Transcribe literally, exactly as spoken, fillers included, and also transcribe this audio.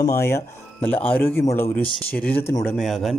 നല്ല ആരോഗ്യമുള്ള ഒരു ശരീരത്തിനുടമയാകാൻ.